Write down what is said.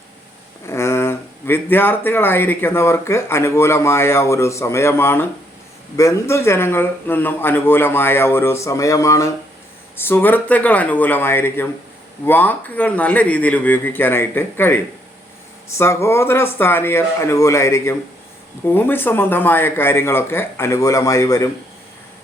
വിദ്യാർത്ഥികളായിരിക്കുന്നവർക്ക് അനുകൂലമായ ഒരു സമയമാണ്. ബന്ധുജനങ്ങളിൽ നിന്നും അനുകൂലമായ ഒരു സമയമാണ്. സുഹൃത്തുക്കൾ അനുകൂലമായിരിക്കും. വാക്കുകൾ നല്ല രീതിയിൽ ഉപയോഗിക്കാനായിട്ട് കഴിയും. സഹോദര സ്ഥാനീയർ അനുകൂലമായിരിക്കും. ഭൂമി സംബന്ധമായ കാര്യങ്ങളൊക്കെ അനുകൂലമായി വരും.